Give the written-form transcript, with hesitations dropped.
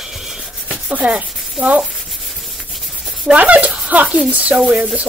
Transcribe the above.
Okay, well, why am I talking so weird this